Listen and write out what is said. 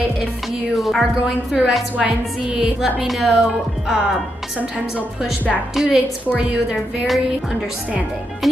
If you are going through X, Y, and Z, let me know. Sometimes they'll push back due dates for you. They're very understanding. And